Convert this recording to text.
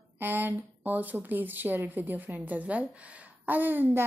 and also please share it with your friends as well. Other than that,